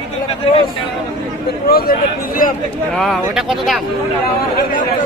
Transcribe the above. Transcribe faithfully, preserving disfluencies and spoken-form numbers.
হ্যাঁ, ওটা কত দাম?